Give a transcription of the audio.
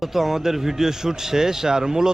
তো আমাদের video shoot শেষ। আর মূলত।